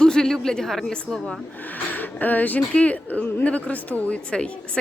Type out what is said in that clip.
Дуже люблять гарні слова. Жінки не використовують цей.